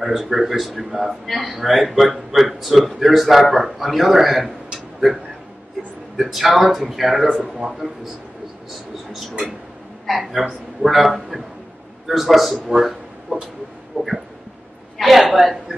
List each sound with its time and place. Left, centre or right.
0.0 s a man's voice: centre
4.7 s a sound: centre
6.1 s a man's voice: centre
10.0 s a man's voice: centre
14.0 s a sound: right
15.0 s a woman's voice: centre